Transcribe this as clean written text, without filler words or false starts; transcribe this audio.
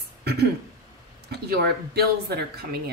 Your bills that are coming in.